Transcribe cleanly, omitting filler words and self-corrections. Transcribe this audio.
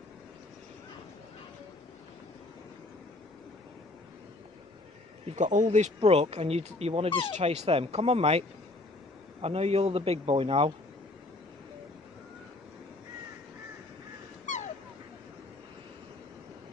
You've got all this brook and you want to just chase them. Come on, mate. I know you're the big boy now.